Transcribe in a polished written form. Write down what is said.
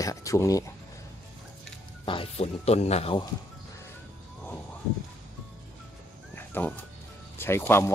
ฮะช่วงนี้ ปลายฝนต้นหนาว ต้อง ใช้ความ